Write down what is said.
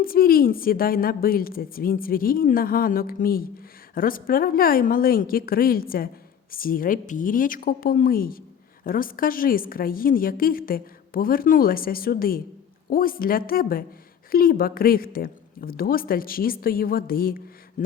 Цвірінь, сідай на бильце, цвінь, цвірінь на ганок мій, розправляй маленькі крильця, сіре пір'ячко помий. Розкажи, з країн яких ти повернулася сюди. Ось для тебе хліба крихти, вдосталь чистої води.